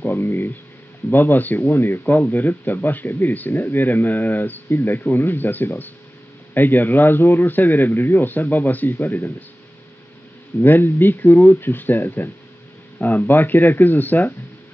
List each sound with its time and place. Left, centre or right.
0.0 s speech: left
10.6 s speech: left